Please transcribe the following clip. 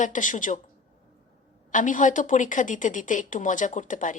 একটা সুযোগ। আমি হয়তো পরীক্ষা দিতে দিতে একটু মজা করতে পারি।